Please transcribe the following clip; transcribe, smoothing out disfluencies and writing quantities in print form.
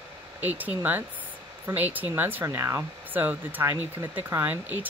18 months from 18 months from now. So the time you commit the crime, 18